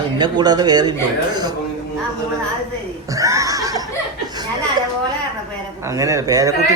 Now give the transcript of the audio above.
എന്നെ കൂടാതെ വേറെ ഉണ്ടോ? അങ്ങനെ പേരക്കുട്ടി.